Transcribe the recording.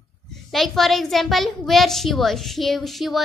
Like for example, where she was. She was.